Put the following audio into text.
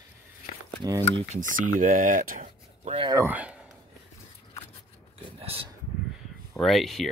And you can see that, wow, goodness, right here.